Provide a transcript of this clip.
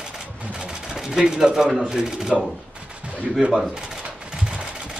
I dzięki dla całej naszej załogi. Dziękuję bardzo.